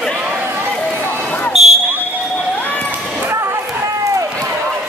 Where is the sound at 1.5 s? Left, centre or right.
Centre.